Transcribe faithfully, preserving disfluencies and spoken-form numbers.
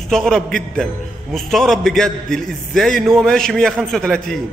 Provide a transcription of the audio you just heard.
مستغرب جدا، مستغرب بجد إزاي ان هو ماشي مية وخمسة وتلاتين.